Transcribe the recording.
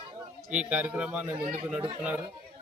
ఈ కార్యక్రమాన్ని ముందుకు నడుపుతున్నారు.